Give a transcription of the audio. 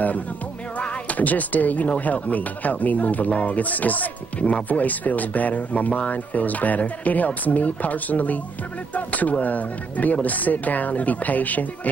Just to, you know, help me move along. It's my voice feels better, my mind feels better. It helps me personally to be able to sit down and be patient.